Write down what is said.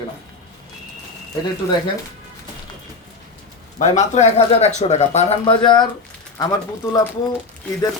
না। এটা একটু দেখেন ভাই, মাত্র 1100 টাকা। পাঠান বাজার আমার পুতুল আপু ঈদের।